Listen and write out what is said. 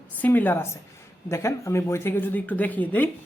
Similar আছে। দেখেন, আমি বই থেকে যদি একটু দেখিয়ে দিই।